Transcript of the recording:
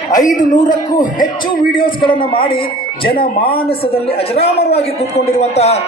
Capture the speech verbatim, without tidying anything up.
ಐದು ನೂರಕ್ಕೂ ಹೆಚ್ಚು ವಿಡಿಯೋಸ್ಗಳನ್ನು ಮಾಡಿ ಜನಮಾನಸದಲ್ಲಿ ಅಜರಾಮರವಾಗಿ ಕೂತ್ಕೊಂಡಿರುವಂತಹ.